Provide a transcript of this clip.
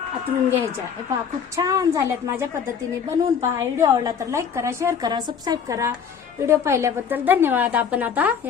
आतरून घ्यायच्या. हे पहा, खूप छान झाल्यात. माझ्या पद्धतीने बनवून पहा. व्हिडिओ आवडला तर लाईक करा, शेअर करा, सबस्क्राईब करा. व्हिडिओ पाहिल्याबद्दल धन्यवाद. आपण आता.